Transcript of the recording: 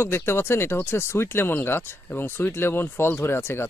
দেখতে পাচ্ছেন এটা হচ্ছে সুইট লেমন গাছ এবং সুইট লেমন ফল ধরে আছে গাছ।